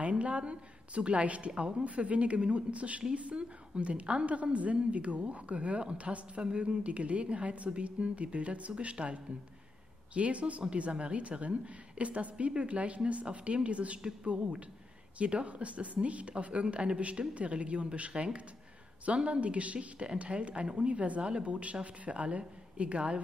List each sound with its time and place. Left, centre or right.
0.2 s a woman's voice: right